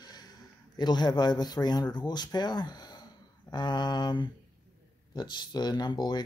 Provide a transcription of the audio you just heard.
It'll have over 300 horsepower. That's the number we're